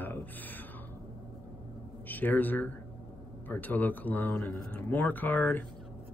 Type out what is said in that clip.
Scherzer, Bartolo Colon, and a more card.